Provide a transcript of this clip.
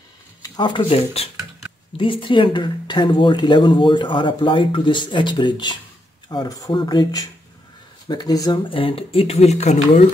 After that, these 310 volt, 11 volt are applied to this H bridge or full bridge mechanism, and it will convert.